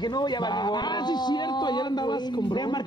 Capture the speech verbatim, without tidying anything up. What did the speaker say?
Dije, no, ya valí gorro. Ah, sí es cierto, ayer andabas con bronca.